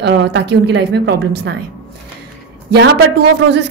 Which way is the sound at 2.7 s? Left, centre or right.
Right.